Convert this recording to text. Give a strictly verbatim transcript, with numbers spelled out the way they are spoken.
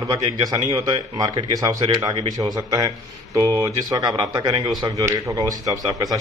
वक्त एक जैसा नहीं होता है, मार्केट के हिसाब से रेट आगे पीछे हो सकता है। तो जिस वक्त आप राब्ता करेंगे उस वक्त जो रेट होगा उस हिसाब से आपके साथ।